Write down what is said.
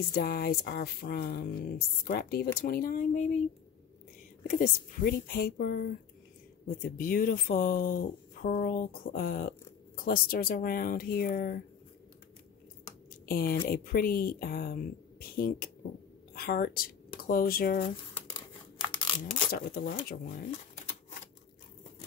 These dies are from Scrap Diva 29, maybe? Look at this pretty paper with the beautiful pearl clusters around here and a pretty pink heart closure. And I'll start with the larger one.